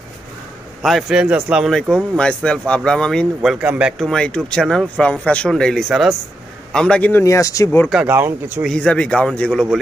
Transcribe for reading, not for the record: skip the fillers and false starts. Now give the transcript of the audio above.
Hi friends, আসসালামু আলাইকুম। Myself Abraham Amin, welcome back to my YouTube channel from Fashion Daily Saras. আমরা কিন্তু নিয়ে আসছি বোরকা গাউন, কিছু হিজাবি গাউন যেগুলো বলি।